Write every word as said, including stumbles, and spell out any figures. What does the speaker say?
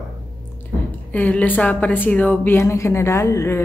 Eh, ¿Les ha parecido bien en general?